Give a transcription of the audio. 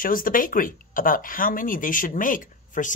Shows the bakery about how many they should make for.